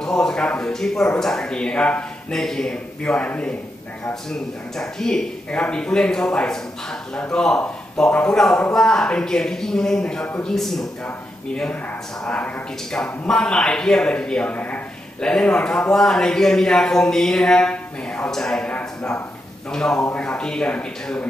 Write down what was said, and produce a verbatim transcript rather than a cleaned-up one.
โทษนะครับหรือที่พวกเรารู้จักกันดีนะครับในเกม บี โอ ไอ นั่นเองนะครับซึ่งหลังจากที่นะครับมีผู้เล่นเข้าไปสัมผัสแล้วก็บอกกับพวกเราครับว่าเป็นเกมที่ยิ่งเล่นนะครับก็ยิ่งสนุกครับมีเนื้อหาสาระนะครับกิจกรรมมากมายเพียบเลยทีเดียวนะฮะและแน่นอนครับว่าในเดือนมีนาคมนี้นะฮะแหมเอาใจนะสำหรับน้องๆนะครับที่กำลังปิดเทอม